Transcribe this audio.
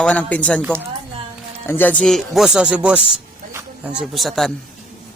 Ng pinsan ko. Andyan si Boss, oh, si Boss. Yan si Boss Satan.